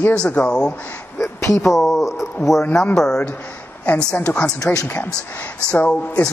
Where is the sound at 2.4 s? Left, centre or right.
Left.